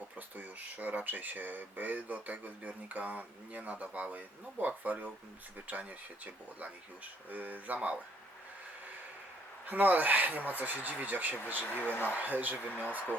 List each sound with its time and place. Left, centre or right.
0.2 s speech: right
9.6 s speech: right
11.6 s speech: left
12.1 s speech: right